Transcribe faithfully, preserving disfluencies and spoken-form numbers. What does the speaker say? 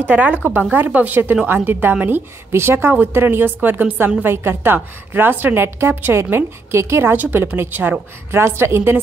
తరాలకు బంగారు భవిష్యత్తును అందిద్దామని విశాఖ ఉత్తర నియోజకవర్గం సమన్వయకర్త, రాష్ట్ర net cap chairman KK రాజు పిలుపునిచ్చారు. రాష్ట్ర ఇంధన